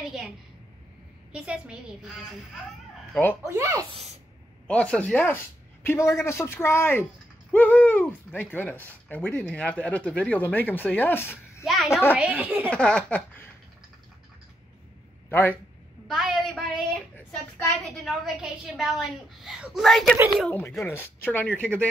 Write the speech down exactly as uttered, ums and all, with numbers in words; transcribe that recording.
Again. He says maybe if he doesn't. Oh. Oh, yes! Oh, it says yes. People are gonna subscribe. Woohoo! Thank goodness. And we didn't even have to edit the video to make them say yes. Yeah, I know, right? All right. Bye, everybody. Subscribe, hit the notification bell, and like the video. Oh, my goodness. Turn on your King of Dance.